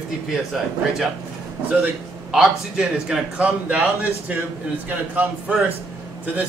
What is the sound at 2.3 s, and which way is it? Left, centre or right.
Speech, centre.